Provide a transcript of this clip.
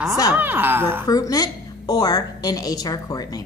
So recruitment or an HR coordinator.